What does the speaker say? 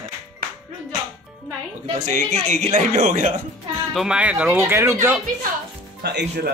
रुक जाओ। 9 ओके, बस एक ही लाइन में हो गया। तो मैं क्या करूँ, वो कह रही रुक जाओ। हाँ, एक जला।